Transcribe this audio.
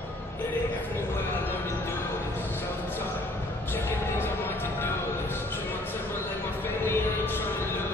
Yeah, they ask me where I learned to do this. Self-taught, checking things on my to-do list. Trim my temper like my family, I ain't tryna lose.